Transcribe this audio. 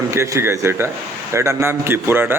কে শিখাইছে এটা? এটার নাম কি পুরাটা?